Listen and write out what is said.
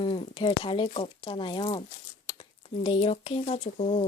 별 다를 거 없잖아요. 근데 이렇게 해가지고.